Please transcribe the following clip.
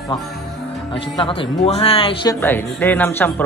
Hoặc chúng ta có thể mua hai chiếc đẩy D500 Pro.